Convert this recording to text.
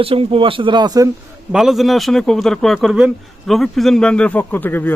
এবং প্রবাসী যারা আছেন, ভালো জেনারেশনে কবুতর ক্রয় করবেন রফিক পিজন ব্র্যান্ডের পক্ষ থেকে।